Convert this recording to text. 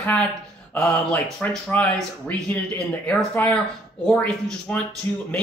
Had like French fries reheated in the air fryer, or if you just want to make